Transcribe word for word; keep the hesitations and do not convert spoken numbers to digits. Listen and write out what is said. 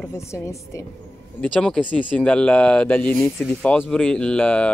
Professionisti. Diciamo che sì, sin dal, dagli inizi di Fosbury il,